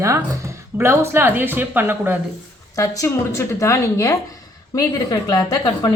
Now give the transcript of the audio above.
ப்ளவுஸில் அதே ஷேப் பண்ணக்கூடாது. தச்சு முடிச்சுட்டு தான் நீங்கள் மீதி இருக்கிற கிளாத்தை கட் பண்ணி.